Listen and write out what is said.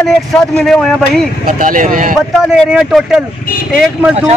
एक साथ मिले हुए हैं भाई, भत्ता ले रहे हैं, भत्ता ले रहे हैं टोटल। एक मजदूर।